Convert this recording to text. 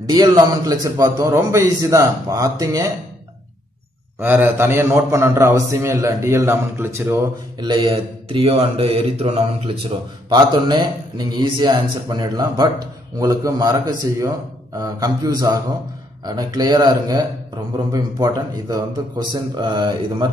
TL nomenclature பார்த்தோம், ரொம்ப easy தான். பார்த்தீங்க, வேற தனியாக நோட் பண்ணன்ற அவசியமே இல்லை. டிஎல் நாமன்கிளேச்சரோ இல்லை த்ரியோ அண்டு எரித்ரோ நாமன்கிளேச்சரோ பார்த்தோன்னே நீங்கள் ஈஸியாக ஆன்சர் பண்ணிடலாம். பட் உங்களுக்கு மறக்க செய்யும், கன்ஃபியூஸ் ஆகும். ஆனால் கிளியராக இருங்க, ரொம்ப ரொம்ப இம்பார்ட்டன்ட். இதை வந்து கொஸ்டின் இது மாதிரி.